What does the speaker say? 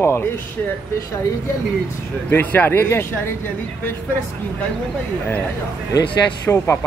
Peixaria de elite. Peixaria de elite, peixe fresquinho, tá aí o homem aí. É. Esse é show, papai.